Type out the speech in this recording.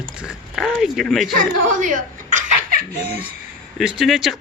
Ay girme içeri. Ne oluyor? Üstüne çık.